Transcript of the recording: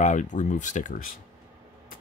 Remove stickers.